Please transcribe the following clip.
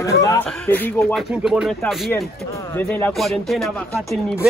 Verdad, te digo, guachín, que vos no estás bien. Desde la cuarentena bajaste el nivel.